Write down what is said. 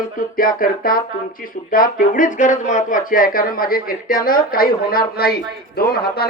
परंतु त्याकरता तुमची सुद्धा तेवढीच गरज महत्वाची आहे, कारण माझ्या एकट्यानं काही होणार नाही. दोन हाताने.